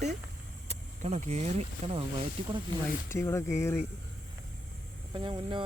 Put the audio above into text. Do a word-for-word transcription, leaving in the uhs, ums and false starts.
കണ്ടോ, കേറി കണ്ടോ, വയറ്റിൽ കൂടെ. വയറ്റിൽ കൂടെ കയറി. അപ്പം ഞാൻ മുന്നേ.